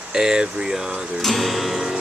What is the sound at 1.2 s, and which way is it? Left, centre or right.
Music, centre.